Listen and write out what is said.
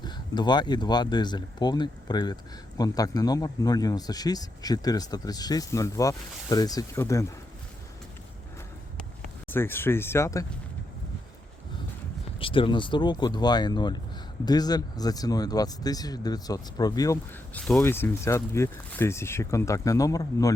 2,2 дизель, повний привід. Контактний номер 096 436 02 31. CX-60 14 року, 2,0 дизель за ціною 20 900 з пробігом 182 тисячі. Контактний номер.